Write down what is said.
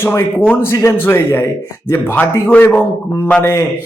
সময় কোইন্সিডেন্স হয়ে যায় যে ভার্টিগো এবং মানে